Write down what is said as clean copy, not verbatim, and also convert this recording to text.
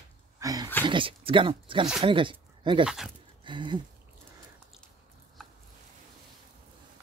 Hai, hai, țiganu, țiganu, hai încoace, hai încoace.